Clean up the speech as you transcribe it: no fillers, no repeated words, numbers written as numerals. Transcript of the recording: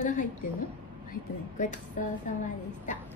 入ってんの？入ってない。ごちそうさまでした。